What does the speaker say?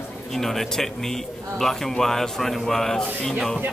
You know, their technique, blocking wise, running wise, you know.